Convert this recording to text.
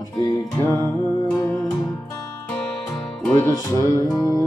Begun where the sun.